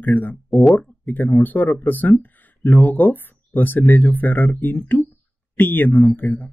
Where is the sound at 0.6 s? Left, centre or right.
Centre.